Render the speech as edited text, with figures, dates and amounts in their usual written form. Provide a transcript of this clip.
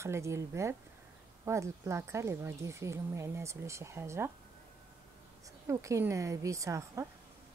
ديال الباب، وهاد البلاكار اللي بغا يدير فيه المعينات ولا شي حاجة صافي. وكاين بيت آخر.